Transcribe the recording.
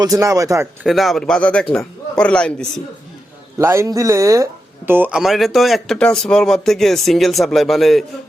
বলছে না ভাই থাক, না বাজা দেখ না। পরে লাইন দিছি, লাইন দিলে তো আমার এটা তো একটা ট্রান্সফরমার থেকে সিঙ্গেল সাপ্লাই, মানে।